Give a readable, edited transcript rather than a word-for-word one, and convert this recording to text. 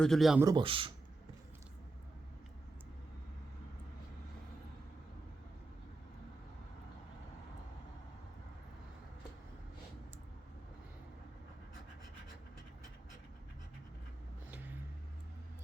Ödül yağmuru boş.